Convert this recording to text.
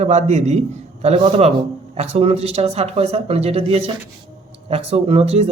বাদ দিয়ে দিই, তাহলে কত পাবো? 129 টাকা 60 পয়সা, মানে যেটা দিয়েছে 129।